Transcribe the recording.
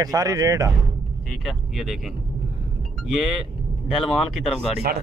सारी रेड। ठीक है, ये देखें, ये ढलवान की तरफ गाड़ी।